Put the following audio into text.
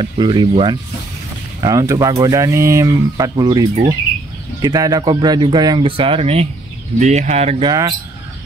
40 ribuan. Nah, untuk pagoda nih 40.000. Kita ada kobra juga yang besar nih di harga